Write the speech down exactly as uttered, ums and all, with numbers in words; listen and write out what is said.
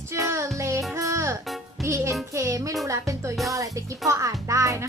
Later D N K ไม่รู้แล้วเป็นตัวย่ออะไร แต่กิ๊บพออ่านได้นะ